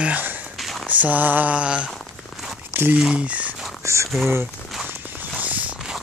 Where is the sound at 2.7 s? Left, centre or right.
Right.